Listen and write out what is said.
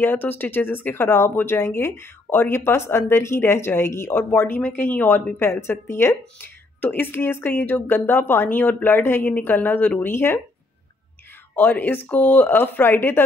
तो स्टिचेस इसके ख़राब हो जाएंगे और ये पस अंदर ही रह जाएगी और बॉडी में कहीं और भी फैल सकती है। तो इसलिए इसका ये जो गंदा पानी और ब्लड है ये निकलना ज़रूरी है। और इसको फ्राइडे तक।